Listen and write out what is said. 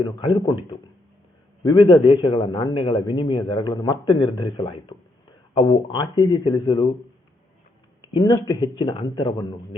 ಕಳೆದುಕೊಂಡಿತು. ವಿವಿಧ ದೇಶಗಳ ನಾಣ್ಯಗಳ ವಿನಿಮಯ ದರಗಳನ್ನು ಮತ್ತೆ ನಿರ್ಧರಿಸಲಾಯಿತು. ಅವು ಆಚೀಚೆ ಚಲಿಸಲು ಇನ್ನಷ್ಟು ಹೆಚ್ಚಿನ ಅಂತರವನ್ನು.